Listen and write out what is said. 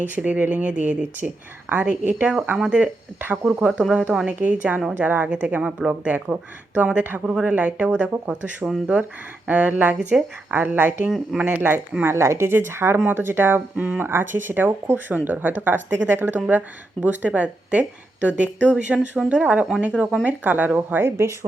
এই সিঁড়ি রেলিংয়ে দিয়ে দিচ্ছি। আর এটা আমাদের ঠাকুর ঘর, তোমরা হয়তো অনেকেই জানো যারা আগে থেকে আমার ব্লগ দেখো। তো আমাদের ঠাকুর ঘরের লাইটটাও দেখো কত সুন্দর লাগছে। আর লাইটিং মানে লাইটে যে ঝাড় মতো যেটা আছে সেটাও খুব সুন্দর। হয়তো কাছ থেকে দেখালে তোমরা বুঝতে পারতে। তো দেখতেও ভীষণ সুন্দর আর অনেক রকমের কালারও হয়, বেশ।